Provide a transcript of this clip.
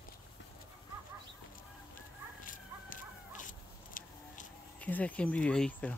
Quién sabe quién vive ahí, pero.